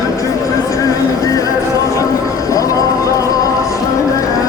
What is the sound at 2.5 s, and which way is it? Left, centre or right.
Music, left.